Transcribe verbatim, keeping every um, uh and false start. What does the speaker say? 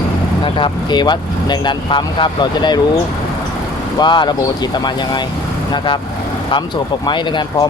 นะครับเทวัดแรงดันปั๊มครับ เราจะได้รู้ ว่าระบบฉีดประมาณยังไงนะครับปั๊มสกปรกไหมแรงดันพอ